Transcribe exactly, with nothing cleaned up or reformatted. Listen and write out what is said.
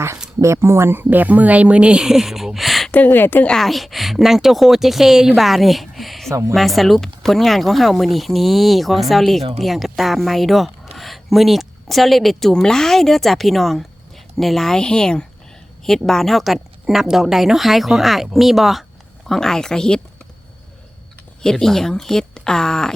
แบบมวนแบบเมื่อยมื้อนี้ ครับผม เทิงเอื้อยเทิงอายนางโจโคเจเคอยู่บ้านนี่ เศร้าเมื่อย มาสรุปผลงานของเฮามื้อนี้นี่ของเซาเล็กเลี้ยงกระตามใหม่ดอมื้อนี้เซาเล็กได้จุ่มหลายเด้อจ้ะพี่น้องได้หลายแห้งเฮ็ดบานเฮาก็นับดอกใดเนาะหายของอ้ายมีบ่ของอ้ายก็เฮ็ดเฮ็ดอีหยังเฮ็ดอ่า